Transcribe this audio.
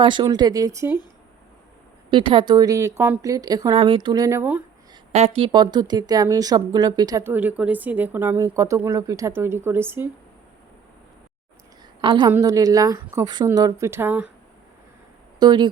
পাশ উল্টে দিয়েছি। পিঠা তৈরি কমপ্লিট। এখন আমি তুলে নেব। একই পদ্ধতিতে আমি সবগুলো পিঠা তৈরি করেছি। দেখুন আমি কতগুলো পিঠা তৈরি করেছি। আলহামদুলিল্লাহ, খুব সুন্দর পিঠা তৈরি।